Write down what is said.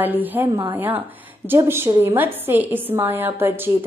वाली है माया। जब श्रीमत से इस माया पर जीत।